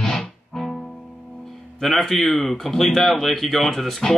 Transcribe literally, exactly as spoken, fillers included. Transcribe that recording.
Then after you complete that lick, you go into this chord.